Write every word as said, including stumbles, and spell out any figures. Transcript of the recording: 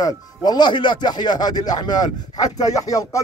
والله لا تحيا هذه الأعمال حتى يحيا القلب.